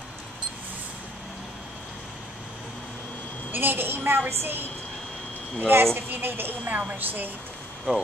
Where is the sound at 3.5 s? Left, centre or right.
Right.